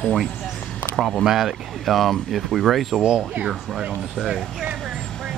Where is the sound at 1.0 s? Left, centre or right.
Centre.